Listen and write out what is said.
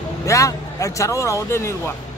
Vea, el charro volador de Nirgua.